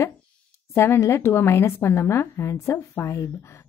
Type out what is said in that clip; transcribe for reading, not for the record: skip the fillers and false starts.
7ல் 2 minus பண்ணோம்னா answer 5.